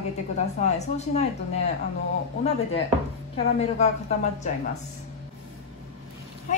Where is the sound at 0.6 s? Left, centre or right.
Centre.